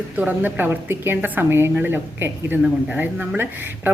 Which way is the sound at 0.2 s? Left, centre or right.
Right.